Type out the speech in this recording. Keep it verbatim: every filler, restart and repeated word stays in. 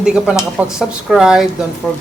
Hindi ka pa nakapag-subscribe, don't forget.